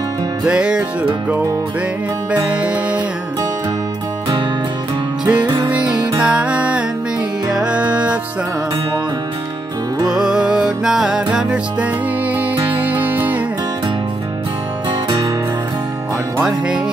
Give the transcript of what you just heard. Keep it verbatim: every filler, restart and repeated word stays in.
There's a golden band to remind me of someone who would not understand. On one hand.